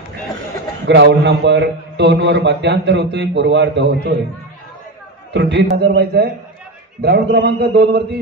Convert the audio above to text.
Ground number 2 वर मध्यांतर होतोय, पूर्वार्ध होतोय. त्रुटी हजर व्हायचं आहे. ग्राउंड क्रमांक 2 वरती.